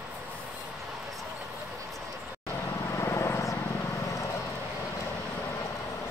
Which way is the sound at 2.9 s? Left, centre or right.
Left.